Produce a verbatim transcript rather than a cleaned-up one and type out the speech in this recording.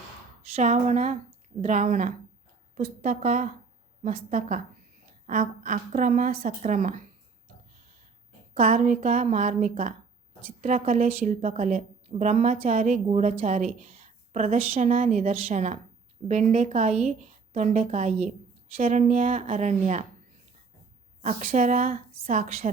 ಶ್ರಾವಣ ದ್ರಾವಣ, ಪುಸ್ತಕ ಮಸ್ತಕ, ಅಕ್ರಮ ಸಕ್ರಮ, ಕಾರ್ಮಿಕ ಮಾರ್ಮಿಕ, ಚಿತ್ರಕಲೆ ಶಿಲ್ಪಕಲೆ, ಬ್ರಹ್ಮಚಾರಿ ಗೂಢಚಾರಿ, ಪ್ರದರ್ಶನ ನಿದರ್ಶನ, ಬೆಂಡೆಕಾಯಿ ತೊಂಡೆಕಾಯಿ, ಶರಣ್ಯ ಅರಣ್ಯ, ಅಕ್ಷರ ಸಾಕ್ಷರ.